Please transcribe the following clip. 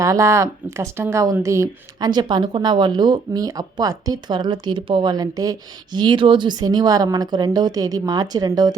చాలా కష్టంగా ఉంది అని చెప్పి అనుకున్న వాళ్ళు మీ అప్పు అతి త్వరలో తీరిపోవాలంటే ఈరోజు శనివారం మనకు 2వ తేదీ మార్చి 2వ.